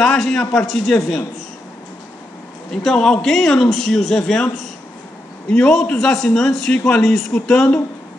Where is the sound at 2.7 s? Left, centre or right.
Centre.